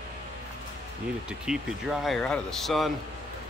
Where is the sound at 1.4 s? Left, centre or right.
Centre.